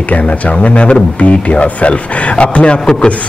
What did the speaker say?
कहना चाहूंगा, never beat yourself. अपने आप को।